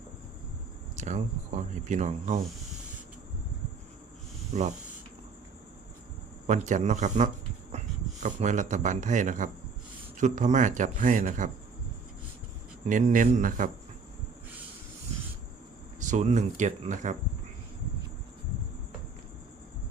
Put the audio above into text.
เอาขอให้พี่น้องเฮา รอบ วันจันทร์เนาะครับเนาะ กับหวยรัฐบาลไทยนะครับ ชุดพม่าจัดให้นะครับ เน้นๆนะครับ 017 นะครับ